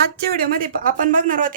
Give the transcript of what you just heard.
आजच्या व्हिडिओमध्ये आपण बघणार आहोत.